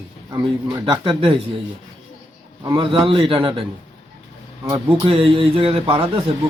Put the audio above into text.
আমি ডাক্তার দেখাইছি, এই যে আমার জানলেই টানাটানি, আমার বুকে এই জায়গাতে পাড়াতেছে বুক।